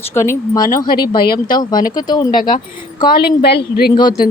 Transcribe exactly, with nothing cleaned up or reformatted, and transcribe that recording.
కొని మనోహరి భయంతో వణుకుతూ ఉండగా calling bell ring అవుతుంది.